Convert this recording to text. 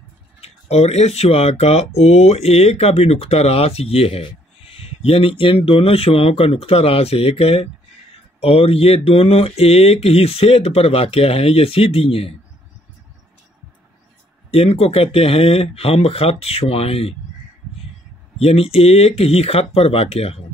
और इस शुआ का OA का भी नुक्ता रास ये है, यानी इन दोनों शुआओं का नुक्ता रास एक है और ये दोनों एक ही सेध पर वाक़ हैं, ये सीधी हैं। इनको कहते हैं हम ख़त शुआएँ, यानी एक ही ख़त पर वाक़ हो।